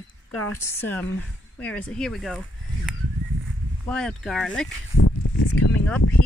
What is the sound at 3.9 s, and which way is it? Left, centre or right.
Speech, centre.